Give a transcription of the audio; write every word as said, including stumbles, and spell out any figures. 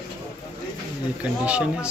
ये कंडीशन है।